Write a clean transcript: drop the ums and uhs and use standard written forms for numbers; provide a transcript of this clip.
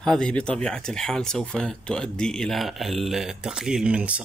هذه بطبيعة الحال سوف تؤدي إلى التقليل من.